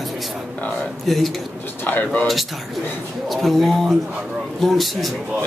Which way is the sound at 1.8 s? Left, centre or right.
Left.